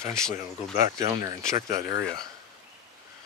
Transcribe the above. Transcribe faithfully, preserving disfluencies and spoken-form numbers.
Eventually I will go back down there and check that area.